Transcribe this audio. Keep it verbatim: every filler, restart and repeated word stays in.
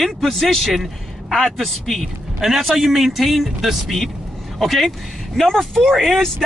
In position at the speed. And that's how you maintain the speed. Okay. Number four is that.